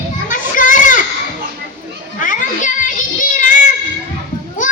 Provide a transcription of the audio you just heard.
ನಮಸ್ಕಾರ. ಆರೋಗ್ಯವಾಗಿದ್ದೀರಾ?